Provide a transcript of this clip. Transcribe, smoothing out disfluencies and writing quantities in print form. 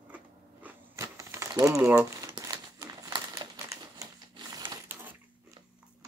One more.